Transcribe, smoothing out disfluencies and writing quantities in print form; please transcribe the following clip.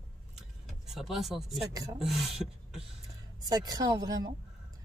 Ça passe, hein. Ça craint. Ça craint vraiment.